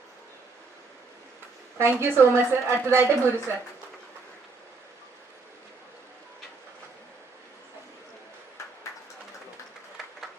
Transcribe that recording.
Thank you so much, sir. അടുത്തതായിട്ട് ഗുരു sir.